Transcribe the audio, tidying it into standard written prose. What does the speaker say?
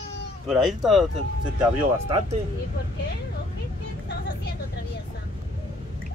Pero ahí se te abrió bastante. ¿Y por qué? ¿O qué estamos haciendo, traviesa?